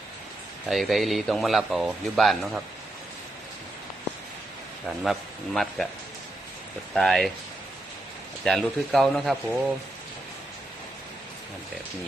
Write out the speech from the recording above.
ถ้าอยากได้อีหลีต้องมารับเอาอยู่บ้านเนาะครับ การมัดมัดกะ สไตล์ อาจารย์รุดคือเก่าเนาะครับผม มัดแบบนี้